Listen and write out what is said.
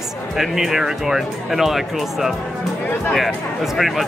And meet Aragorn and all that cool stuff. Yeah, that's pretty much.